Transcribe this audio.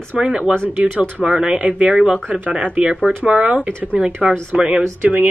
This morning that wasn't due till tomorrow night. I very well could have done it at the airport tomorrow. It took me like 2 hours this morning. I was doing